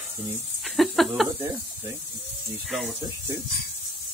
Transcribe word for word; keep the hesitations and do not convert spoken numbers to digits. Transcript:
Can you just a little bit there? See? Can you smell the fish too?